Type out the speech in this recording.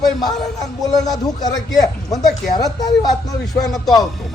ભાઈ મારે ના બોલે ના શું કરે કે મને તો ક્યારે જ તારી વાતનો વિશ્વાસ નતો આવતો.